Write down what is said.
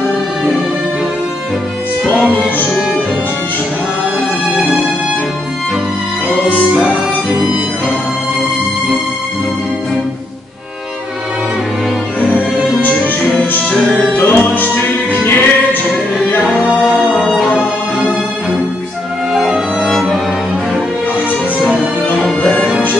Wspomnij czule dziś na mnie ostatni raz. Będziesz jeszcze dość tych niedziel miała. A co ze mną będzie?